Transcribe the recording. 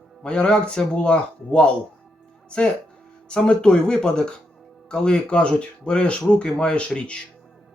Моя реакція була: "Вау!" Це саме той випадок, коли кажуть: "Береш в руки, маєш річ".